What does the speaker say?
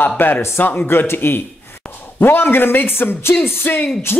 Better, something good to eat. Well, I'm gonna make some ginseng.